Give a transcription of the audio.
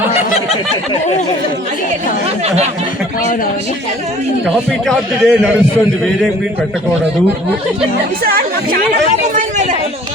Topic of the day నడుస్తుంది, వేరే పెట్టకూడదు. సార్, మాకు చాలా కోపం ఆయన మీద.